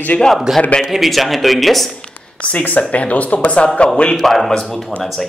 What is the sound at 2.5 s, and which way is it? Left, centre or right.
Speech, left.